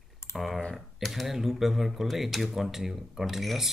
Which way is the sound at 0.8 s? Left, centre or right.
Centre.